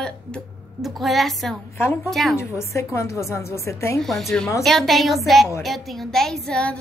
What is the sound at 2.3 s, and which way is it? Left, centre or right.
A woman's voice, left.